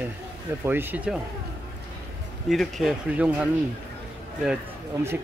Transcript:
예, 보이시죠? 이렇게 훌륭한 음식.